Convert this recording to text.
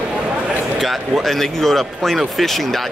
And they can go to planofishing.